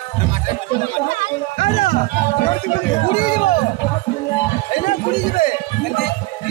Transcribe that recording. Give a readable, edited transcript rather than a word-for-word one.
ବୁଡ଼ି ଯିବ। ଏଇନା ବୁଡ଼ି ଯିବେ।